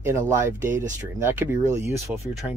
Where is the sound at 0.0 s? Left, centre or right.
Centre.